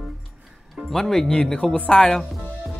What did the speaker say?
Mắt mình nhìn thì không có sai đâu.